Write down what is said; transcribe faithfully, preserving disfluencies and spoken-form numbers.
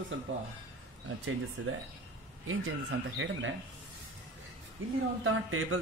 ಸ್ವಲ್ಪ ಚೇಂಜಸ್ ಇದೆ. ಏನು ಚೇಂಜಸ್ ಅಂತ ಹೇಳಿದ್ರೆ, ಇಲ್ಲಿರುವಂತಹ ಟೇಬಲ್.